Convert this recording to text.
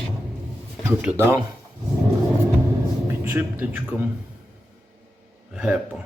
Чути, да? Підшипничком гепа.